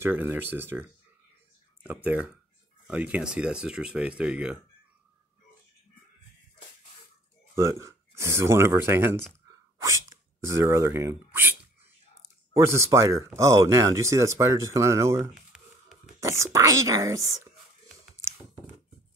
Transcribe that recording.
And their sister up there. Oh, you can't see that sister's face. There you go. Look, this is one of her hands. This is her other hand. Where's the spider? Oh, now, did you see that spider just come out of nowhere? The spiders!